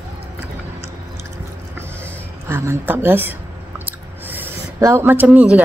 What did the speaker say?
Wah, mantap guys. Lauk macam ni je.